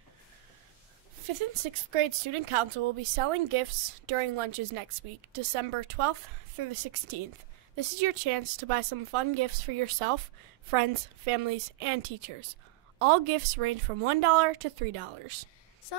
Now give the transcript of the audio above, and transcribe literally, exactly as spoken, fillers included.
Fifth and sixth grade Student Council will be selling gifts during lunches next week, December twelfth through the sixteenth. This is your chance to buy some fun gifts for yourself, friends, families, and teachers. All gifts range from one dollar to three dollars.